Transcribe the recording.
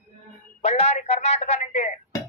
బళ్ళారి కర్ణాటక నుండి.